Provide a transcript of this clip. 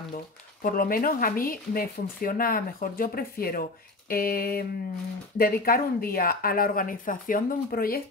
Por lo menos a mí me funciona mejor. Yo prefiero dedicar un día a la organización de un proyecto.